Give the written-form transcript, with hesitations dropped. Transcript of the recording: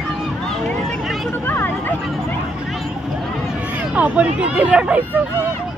आपण किती रडायचो.